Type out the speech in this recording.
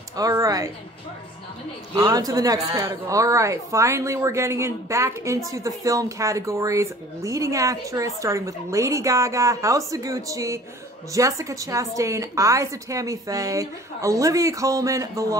All right. On to the next category. All right, finally we're getting back into the film categories. Leading actress, starting with Lady Gaga, House of Gucci, Jessica Chastain, Eyes of Tammy Faye, Olivia Colman, The